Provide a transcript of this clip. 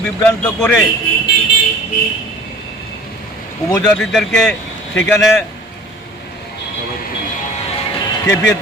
বিভ্রান্ত করে উপজাতিদেরকে সেখানে কেঁপিয়ে।